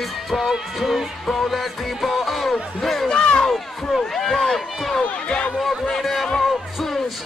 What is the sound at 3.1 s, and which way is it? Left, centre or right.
Crowd, left.